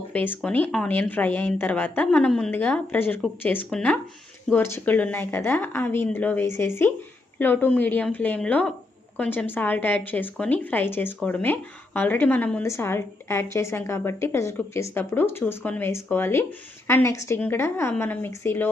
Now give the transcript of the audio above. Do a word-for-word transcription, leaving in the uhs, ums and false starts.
వేసుకొని onion fry అయిన తర్వాత మనం ముందుగా ప్రెషర్ కుక్ చేసుకున్న గోరుచిక్కుళ్ళు ఉన్నాయి కదా, అవి ఇందులో వేసేసి లో టు మీడియం ఫ్లేమ్లో కొంచెం సాల్ట్ యాడ్ చేసుకొని ఫ్రై చేసుకోవడమే. ఆల్రెడీ మనం ముందు సాల్ట్ యాడ్ చేసాం కాబట్టి ప్రెషర్ కుక్ చేసేటప్పుడు చూసుకొని వేసుకోవాలి. అండ్ నెక్స్ట్ ఇక్కడ మనం మిక్సీలో.